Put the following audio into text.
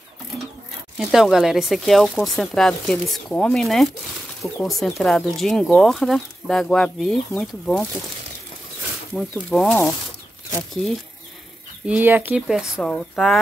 Então, galera, esse aqui é o concentrado que eles comem, né? O concentrado de engorda da Guabi. Muito bom, muito bom, ó. Tá aqui. E aqui, pessoal, tá